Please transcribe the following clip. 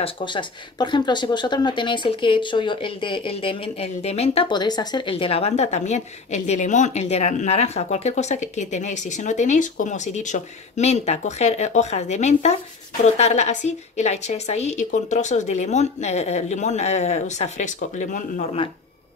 Cosas. Por ejemplo, si vosotros no tenéis el que he hecho yo, el de menta, podéis hacer el de lavanda también, el de limón, el de naranja, cualquier cosa que tenéis. Y si no tenéis, como os he dicho, menta, coger hojas de menta, frotarla así y la echáis ahí y con trozos de limón, limón, o sea, fresco, limón normal.